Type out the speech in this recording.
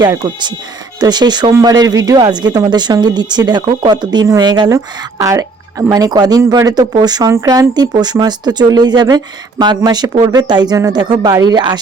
Share করছি। তো সেই সোমবারের ভিডিও আজকে তোমাদের সঙ্গে দিচ্ছি। দেখো কতদিন হয়ে গেল, আর মানে কদিন পরে তো পৌষ সংক্রান্তি, পৌষ মাস তো চলেই যাবে, মাঘ মাসে পড়বে। তাই জন্য দেখো বাড়ির